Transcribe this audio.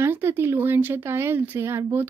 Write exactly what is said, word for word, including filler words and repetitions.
Once the Tilu and Shetayelse are both.